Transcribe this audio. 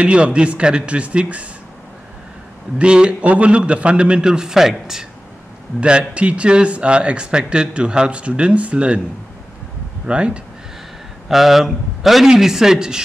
Of these characteristics, they overlook the fundamental fact that teachers are expected to help students learn, right? Early research